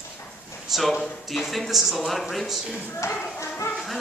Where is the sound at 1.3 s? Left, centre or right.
Centre.